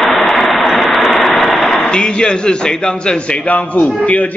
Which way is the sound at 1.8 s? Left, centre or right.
Centre.